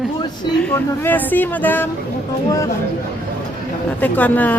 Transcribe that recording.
Merci, madame. Au revoir. แต่ก่อน